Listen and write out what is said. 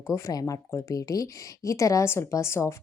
Fry ಮಾಡ್ಕೊಳ್ಬೇಡಿ. ಈ ಥರ ಸ್ವಲ್ಪ ಸಾಫ್ಟ್.